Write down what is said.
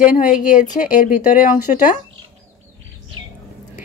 হয়ে গিয়েছে এর ভিতরের অংশটা।